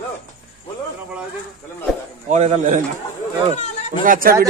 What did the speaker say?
और इधर ले लेना। उनका अच्छा वीडियो।